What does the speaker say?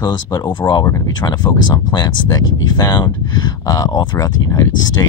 Coast, but overall we're going to be trying to focus on plants that can be found all throughout the United States.